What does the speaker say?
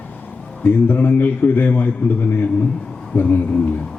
നിയന്ത്രണങ്ങൾക്ക് വിധേയമായിക്കൊണ്ട് തന്നെയാണ് ഭരണഘടന നിലനിൽക്കുന്നത്.